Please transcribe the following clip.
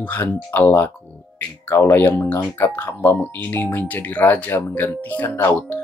Tuhan Allahku, Engkaulah yang mengangkat hamba-Mu ini menjadi raja menggantikan Daud,